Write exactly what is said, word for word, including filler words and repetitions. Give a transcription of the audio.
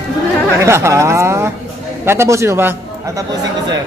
Tatapusin mo ba? Tatapusin ko, sir.